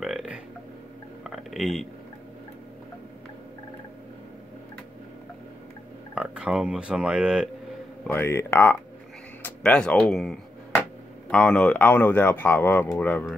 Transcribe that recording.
I ate. I come or something like that. Like, that's old. I don't know if that'll pop up or whatever.